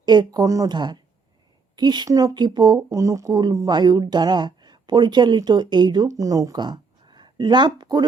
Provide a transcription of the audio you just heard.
এর কর্ণধার। কৃষ্ণকৃপ অনুকূল বায়ুর দ্বারা পরিচালিত এইরূপ নৌকা লাভ করে।